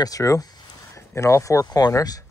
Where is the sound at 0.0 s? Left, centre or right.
Left.